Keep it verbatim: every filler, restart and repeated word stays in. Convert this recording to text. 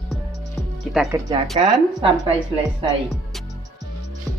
Kita kerjakan sampai selesai.